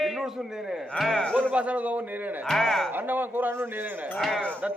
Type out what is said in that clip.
ఇల్లు నేనే, ఓలు బాసన దోమ నేనేనే, అన్నమా కూర అన్ను నేనేనే.